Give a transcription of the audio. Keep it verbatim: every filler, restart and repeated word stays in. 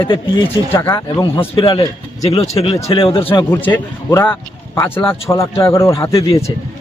এতে পিএইচইর টাকা এবং হসপিটালে যেগুলো ছেলে ছেলে ওদের সঙ্গে ঘুরছে, ওরা পাঁচ লাখ ছ লাখ টাকা করে ওর হাতে দিয়েছে।